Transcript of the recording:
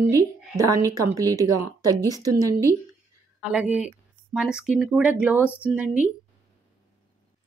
దాన్ని కంప్లీట్గా తగ్గిస్తుందండి. అలాగే మన స్కిన్ కూడా గ్లో వస్తుందండి.